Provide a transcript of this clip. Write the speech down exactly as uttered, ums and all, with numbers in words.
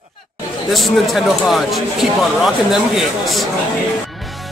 This is Nintendo Hodge. Keep on rocking them games.